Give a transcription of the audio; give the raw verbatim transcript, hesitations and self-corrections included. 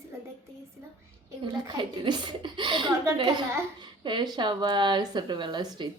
দেখতে গেছিলাম, এগুলা খাইতে দিছে। ঘর ঘর খেলা। সবার ছোটবেলার স্মৃতি।